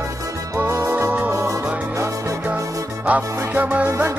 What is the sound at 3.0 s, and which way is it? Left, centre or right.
Music, right.